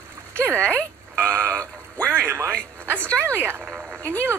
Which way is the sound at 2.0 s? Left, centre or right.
Right.